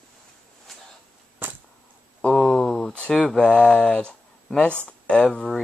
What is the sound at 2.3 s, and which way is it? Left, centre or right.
Speech, centre.